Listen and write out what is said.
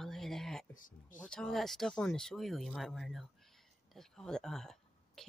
Look at that. What's all that stuff on the soil, you might want to know? That's called.